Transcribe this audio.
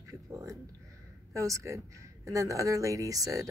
People, and that was good. And then the other lady said,